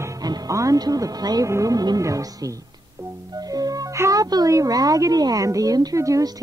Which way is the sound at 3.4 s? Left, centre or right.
Right.